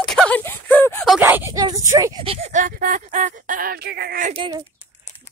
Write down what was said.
God! Okay, there's a tree.